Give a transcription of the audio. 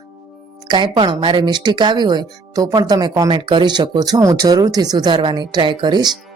કાંઈ પણ મારે મિસ્ટેક આવી હોય તો પણ તમે કોમેન્ટ કરી શકો છો, હું જરૂરથી સુધારવાની ટ્રાય કરીશ.